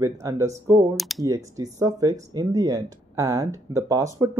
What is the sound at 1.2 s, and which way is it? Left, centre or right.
Speech, centre.